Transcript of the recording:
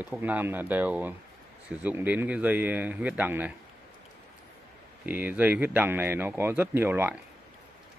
Thuốc nam là đều sử dụng đến cái dây huyết đằng này. Thì dây huyết đằng này nó có rất nhiều loại.